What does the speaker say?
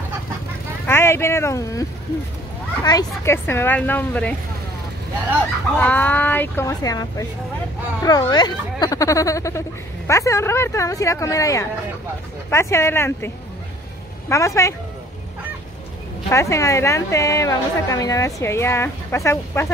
Ay, ahí viene don... Ay, es que se me va el nombre. Ay, ¿cómo se llama pues? Roberto. Pase, don Roberto, vamos a ir a comer allá. Pase adelante. Vamos, ve. Pasen adelante, vamos a caminar hacia allá. Pasa, pasa.